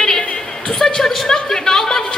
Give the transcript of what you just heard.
TUS'a çalışmak yerine Almanca.